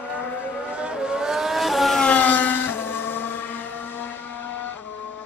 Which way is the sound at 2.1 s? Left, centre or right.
Left.